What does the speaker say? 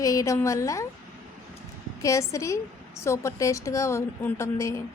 వేయడం వల్ల కేసరి సూపర్ టేస్ట్గా ఉంటుంది.